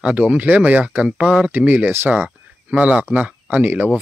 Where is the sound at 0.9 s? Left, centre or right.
Centre.